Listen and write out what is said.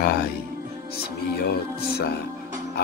Рай смеется.